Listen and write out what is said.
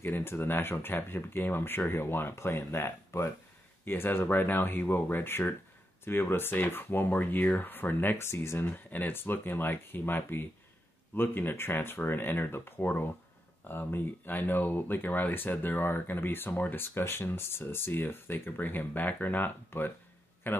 Get into the national championship game, I'm sure he'll want to play in that. But yes, as of right now, he will redshirt to be able to save one more year for next season, and it's looking like he might be looking to transfer and enter the portal. I know Lincoln Riley said there are going to be some more discussions to see if they could bring him back or not, but kind of